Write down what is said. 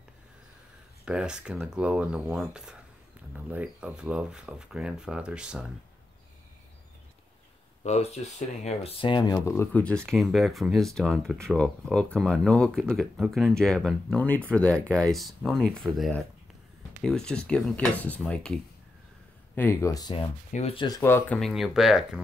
Bask in the glow and the warmth and the light of love of Grandfather Sun. Well, I was just sitting here with Samuel, but look who just came back from his dawn patrol. Oh, come on. No hook. Look at hooking and jabbing. No need for that, guys. No need for that. He was just giving kisses, Mikey. There you go, Sam. He was just welcoming you back and